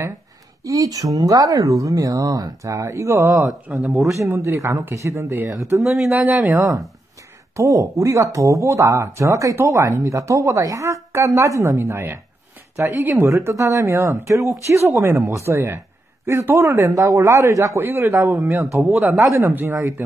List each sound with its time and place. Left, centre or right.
0.7 s speech: right
3.8 s speech: centre
4.4 s a man's voice: right
5.8 s speech: centre
6.5 s a man's voice: right
19.4 s speech: right